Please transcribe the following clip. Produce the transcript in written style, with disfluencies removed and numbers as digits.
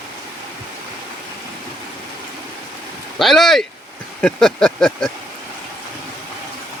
ไปเลย